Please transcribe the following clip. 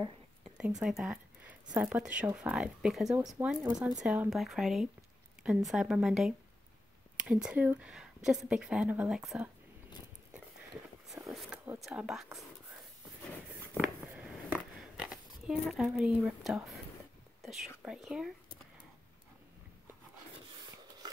And things like that. So I bought the Show 5 because it was one, it was on sale on Black Friday and Cyber Monday, and two, I'm just a big fan of Alexa. So let's go to unbox. Here I already ripped off the strip right here.